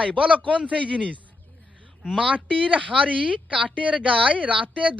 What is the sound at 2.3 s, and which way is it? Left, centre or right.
A woman's voice, right.